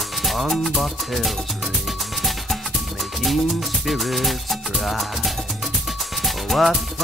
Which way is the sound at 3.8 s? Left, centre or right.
Centre.